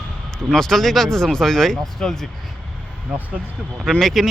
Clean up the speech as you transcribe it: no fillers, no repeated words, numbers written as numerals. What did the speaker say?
Nostalgic লাগতেছে মুস্তাফিজ ভাই। Nostalgic, nostalgic তো। আপনার মেয়েকে নিয়ে।